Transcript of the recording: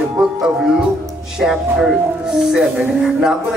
The book of Luke chapter 7. Now I'm going